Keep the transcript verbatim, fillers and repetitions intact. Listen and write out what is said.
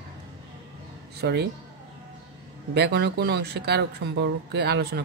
Sorry ব্যাকরণের কোন অংশে কারক সম্পর্কে আলোচনা।